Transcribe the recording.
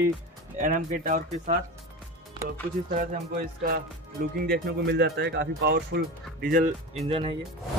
Nm के torque के साथ। तो कुछ इस तरह से हमको इसका लुकिंग देखने को मिल जाता है। काफ़ी powerful diesel engine है ये।